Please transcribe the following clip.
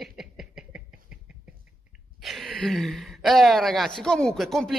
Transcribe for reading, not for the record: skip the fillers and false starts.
Ragazzi, comunque complimenti.